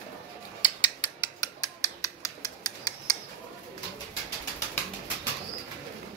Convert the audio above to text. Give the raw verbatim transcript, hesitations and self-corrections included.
(no speech)